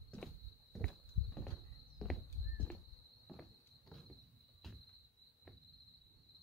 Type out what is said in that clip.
(no speech)